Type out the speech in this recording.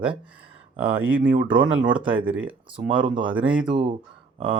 ಈ ನೀವು ಡ್ರೋನಲ್ಲಿ ನೋಡ್ತಾ ಇದ್ದೀರಿ, ಸುಮಾರು ಒಂದು 15.